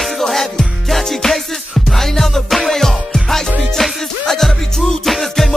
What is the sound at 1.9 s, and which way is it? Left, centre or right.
Music, centre.